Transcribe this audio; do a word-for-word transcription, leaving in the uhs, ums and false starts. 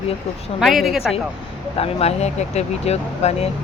খুব সুন্দর হয়েছে। তো আমি মাহিয়াকে একটা ভিডিও বানিয়ে।